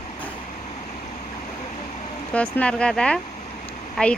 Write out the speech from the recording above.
చూస్తున్నారు కదా, అవి.